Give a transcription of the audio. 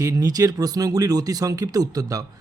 নিচের প্রশ্নগুলির অতি সংক্ষিপ্ত উত্তর দাও।